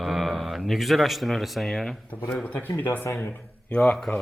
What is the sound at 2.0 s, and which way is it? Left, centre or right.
A man's voice, left.